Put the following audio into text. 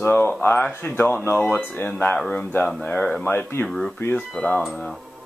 So, I actually don't know what's in that room down there. It might be rupees, but I don't know.